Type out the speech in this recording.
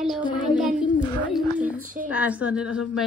Der er stadig lidt, og så.